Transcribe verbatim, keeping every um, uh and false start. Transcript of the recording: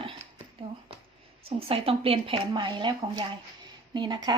เดี๋ยว สงสัยต้องเปลี่ยนแผนใหม่แล้วของยาย นี่นะคะ